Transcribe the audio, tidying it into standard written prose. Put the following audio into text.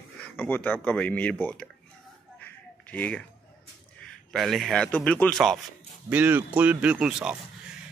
अब होता है आपका भाई मीर बहुत है, ठीक है। पहले है तो बिल्कुल साफ, बिल्कुल बिल्कुल साफ।